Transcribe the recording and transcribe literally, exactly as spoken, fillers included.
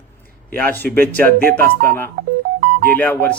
या शुभेच्छा देत असताना गेल्या वर्षी.